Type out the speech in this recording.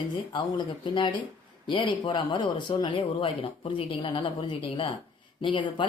செஞ்சு அவங்களுக்கு பின்னாடி ஏறி போகிற மாதிரி ஒரு சூழ்நிலையை உருவாக்கிடும். புரிஞ்சுக்கிட்டீங்களா? நல்லா புரிஞ்சுக்கிட்டீங்களா? நீங்கள் இது?